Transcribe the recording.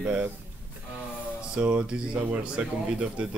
Bad. So this is our second video of the day.